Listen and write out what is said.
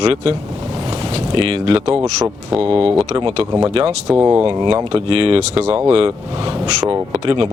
Жити. І для того, щоб отримати громадянство, нам тоді сказали, що потрібно.